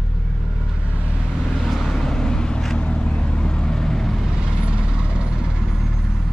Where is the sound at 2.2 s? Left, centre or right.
Left; by 4.3 s centre.